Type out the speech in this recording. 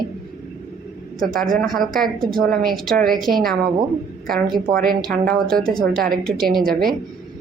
তো তার জন্য হালকা একটু ঝোল আমি এক্সট্রা রেখেই নামাবো, কারণ কি পরে ঠান্ডা হতে হতে ঝোলটা আরেকটু টেনে যাবে।